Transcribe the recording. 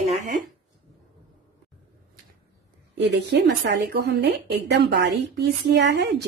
लेना है। ये देखिए, मसाले को हमने एकदम बारीक पीस लिया है।